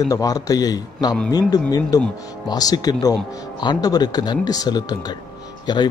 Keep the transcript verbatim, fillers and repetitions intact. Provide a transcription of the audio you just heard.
இந்த வார்த்தையை நாம் மீண்டும் மீண்டும் வாசிக்கின்றோம். ஆண்டவருக்கு நன்றி செலுத்துங்கள். இறை.